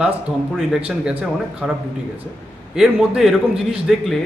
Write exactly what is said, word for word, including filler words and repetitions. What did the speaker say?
Last Dhanpur election গেছে, অনেক খারাপ ডিউটি গেছে। এর মধ্যে এরকম জিনিস দেখলে।